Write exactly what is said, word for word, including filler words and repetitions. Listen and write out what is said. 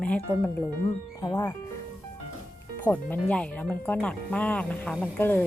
ไม่ให้ต้นมันล้ม เพราะว่า ผลมันใหญ่แล้วมันก็หนักมากนะคะ มันก็เลย